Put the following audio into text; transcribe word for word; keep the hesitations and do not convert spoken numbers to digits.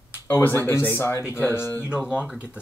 Oh, is it Windows eight inside the... because you no longer get the